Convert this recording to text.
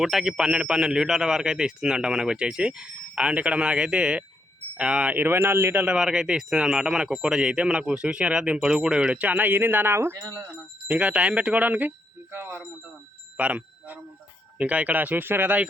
పూటకి 12 12 లీటర్ల వరకు అయితే ఇస్తుందంట మనకు వచ్చేసి. అండ్ ఇక్కడ మనకైతే 24 లీటర్ల వరకు అయితే ఇస్తుంది అనమాట మనకు ఒక్కరోజు అయితే. మనకు చూసినారు కదా, దీని పొడుగు కూడా చూడొచ్చు. అన్న, ఈనిందా ఆవు? ఇంకా టైం పెట్టుకోవడానికి? ఇంకా వారం ఉంటుంది. వారం. వారం ఉంటుంది. ఇంకా ఇక్కడ చూసినారు కదా.